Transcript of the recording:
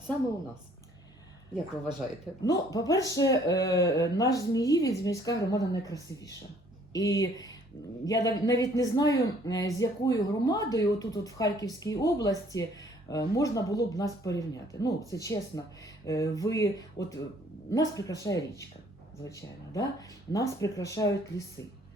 Саме у нас. Як ви вважаєте? Ну, по-перше, наш Зміївець, Зміївська громада найкрасивіша. І я навіть не знаю, з якою громадою отут от в Харківській області можна було б нас порівняти. Ну, це чесно. От, нас прикрашає річка, звичайно, да? Нас прикрашають ліси.